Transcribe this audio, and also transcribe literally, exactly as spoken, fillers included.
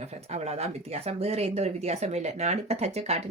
Friends. அவ்வளோதான் வித்தியாசம், வேறு எந்த ஒரு வித்தியாசமும் இல்லை. நான் இப்போ தச்சு காட்டின.